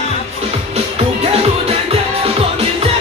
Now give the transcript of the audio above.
Porque no Dendê eu vou dizer.